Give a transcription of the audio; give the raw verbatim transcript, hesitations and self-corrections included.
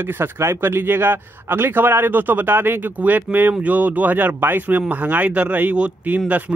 कि सब्सक्राइब कर लीजिएगा। अगली खबर आ रही है दोस्तों, बता दें कि कुवैत में जो दो हज़ार बाईस में महंगाई दर रही वो तीन दशमलव।